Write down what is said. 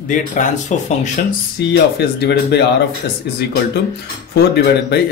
The transfer function C of S divided by R of S is equal to 4 divided by